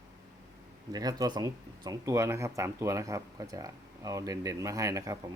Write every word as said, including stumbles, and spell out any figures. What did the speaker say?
เดี๋ยวแค่ตัวสองสองตัวนะครับสามตัวนะครับ ก็จะเอาเด่นๆมาให้นะครับผม